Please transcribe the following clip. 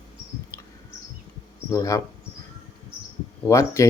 ดูครับ วัดเจ